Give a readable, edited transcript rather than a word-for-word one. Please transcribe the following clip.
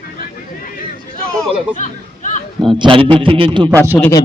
চারিদিক থেকে একটু পার্শ্বরেখা।